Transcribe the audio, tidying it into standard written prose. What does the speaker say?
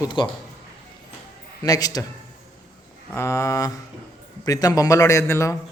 ಕೂತ್ಕೋ. ನೆಕ್ಸ್ಟ್ ಪ್ರೀತಮ್ ಬಂಬಲ್ವಾಡಿ ಆದ್ನೆಲ್ಲ.